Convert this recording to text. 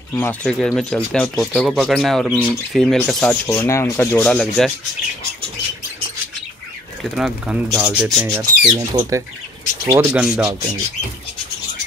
Master cage में चलते हैं और तोते को पकड़ना है और फीमेल का साथ छोड़ना है, उनका जोड़ा लग जाए। कितना गंद डाल देते हैं यार फीमेल तोते, बहुत गंद डालते हैं ये।